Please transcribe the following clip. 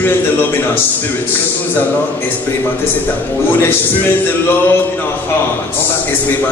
The love in our spirits. Que nous allons expérimenter cet amour. We would experience the love in our hearts. On va expérimenter.